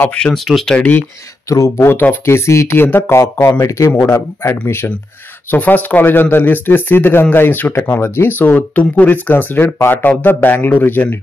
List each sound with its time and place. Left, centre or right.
0.0 s speech: left
0.3 s speech: centre
0.7 s speech: left
1.5 s speech: left
1.9 s speech: left
2.7 s speech: left
3.6 s speech: left
4.1 s speech: left
5.5 s speech: left